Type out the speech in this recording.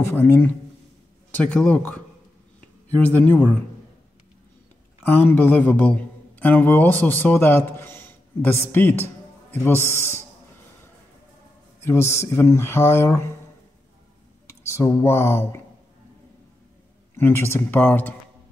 I mean, take a look. Here's the Neewer. Unbelievable. And we also saw that the speed, it was even higher. So wow, interesting part.